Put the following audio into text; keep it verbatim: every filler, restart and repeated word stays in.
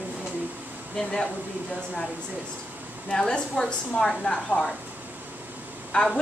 Infinity, then that would be does not exist. Now let's work smart, not hard. I